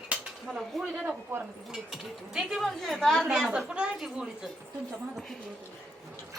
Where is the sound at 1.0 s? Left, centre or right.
Right.